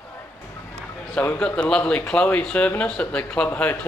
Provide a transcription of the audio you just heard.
So we've got the lovely Chloe serving us at the Club Hotel.